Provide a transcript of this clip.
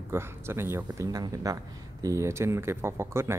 Cửa rất là nhiều cái tính năng hiện đại. Thì trên cái Ford Focus này.